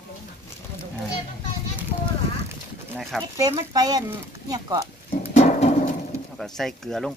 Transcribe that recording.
นะครับ อีเปมันไปอันเนี่ยเกาะ แล้วก็ใส่เกลือลง